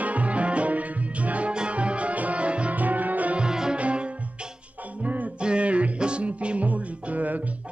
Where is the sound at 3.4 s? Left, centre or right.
Centre.